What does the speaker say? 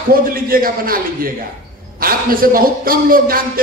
खोज लीजिएगा, बना लीजिएगा। आप में से बहुत कम लोग जानते।